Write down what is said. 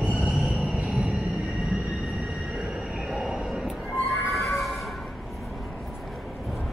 (no speech)